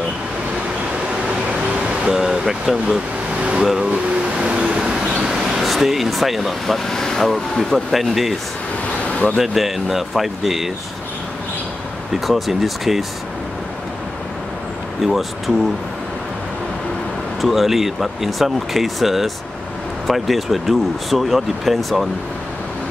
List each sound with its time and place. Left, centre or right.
2.0 s speech: centre
3.8 s vehicle: right
5.2 s a sound: centre
5.7 s speech: centre
6.9 s speech: centre
9.4 s speech: centre
12.1 s speech: centre
15.0 s speech: centre
17.4 s speech: centre